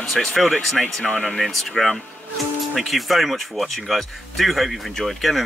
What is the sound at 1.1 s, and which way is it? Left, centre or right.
Speech, left.